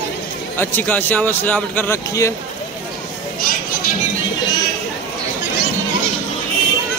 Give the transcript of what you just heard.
अच्छी खासी यहाँ पर सजावट कर रखी है।